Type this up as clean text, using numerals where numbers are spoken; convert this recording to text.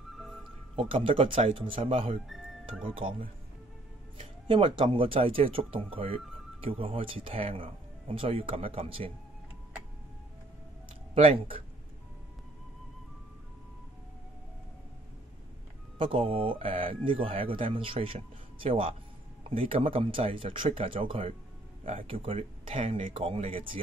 我撳得個掣，仲使乜去同佢講呢？因為撳個掣即係觸動佢，叫佢開始聽啊。咁所以要撳一撳先。Blank。不過呢個係一個 demonstration，即係話你撳一撳掣就 trigger 咗佢，叫佢聽你講你嘅指。